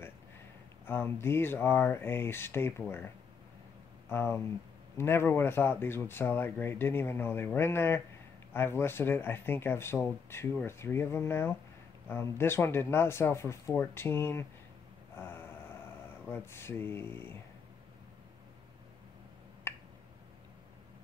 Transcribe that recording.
It. These are a stapler. Never would have thought these would sell that great. Didn't even know they were in there. I've listed it. I think I've sold 2 or 3 of them now. This one did not sell for 14. Let's see.